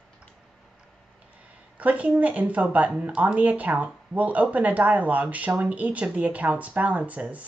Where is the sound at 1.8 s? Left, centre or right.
Right.